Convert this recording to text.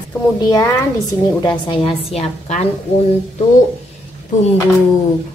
Kemudian di sini udah saya siapkan untuk bumbu.